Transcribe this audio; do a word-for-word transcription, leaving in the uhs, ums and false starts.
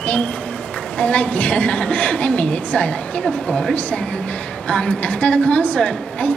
Think I like it. I made it, so I like it, of course. And um, after the concert, I